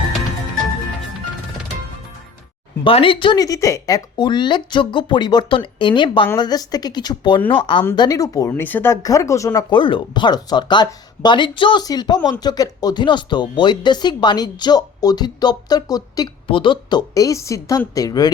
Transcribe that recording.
বাণিজ্য নীতিতে এক উল্লেখযোগ্য পরিবর্তন এনে বাংলাদেশ থেকে কিছু পণ্য আমদানির উপর নিষেধাজ্ঞার ঘোষণা করল ভারত সরকার। বাণিজ্য ও শিল্প মন্ত্রকের অধীনস্থ বৈদেশিক বাণিজ্য অধিদপ্তর কর্তৃক প্রদত্ত এই সিদ্ধান্তে।